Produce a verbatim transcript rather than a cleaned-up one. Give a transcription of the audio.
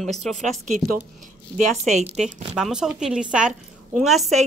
Nuestro frasquito de aceite. Vamos a utilizar un aceite.